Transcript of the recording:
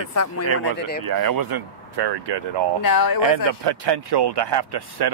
Something we wanted to do. Yeah, it wasn't very good at all. No, it wasn't. And the potential to have to sit